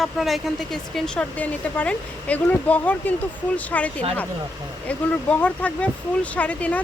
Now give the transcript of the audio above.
আপনারা এখান থেকে স্ক্রিনশট দিয়ে নিতে পারেন। এগুলোর বহর কিন্তু ফুল 3.5 হাত। এগুলোর বহর থাকবে ফুল 3.5 হাত।